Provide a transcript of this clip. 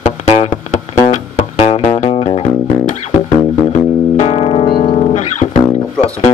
O próximo.